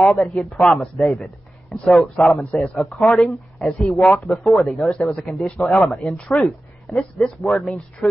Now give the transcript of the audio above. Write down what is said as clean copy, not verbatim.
All that he had promised David. And so Solomon says, according as he walked before thee. Notice there was a conditional element. In truth. And this word means truth.